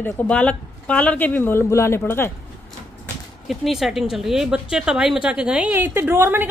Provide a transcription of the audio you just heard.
देखो बालक पार्लर के भी बुलाने पड़ गए, कितनी सेटिंग चल रही है। ये बच्चे तबाही मचा के गए, ये इतने ड्रोर में।